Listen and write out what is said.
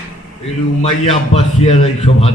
এই উমাইয়া আব্বাসিয়ারা এইসব।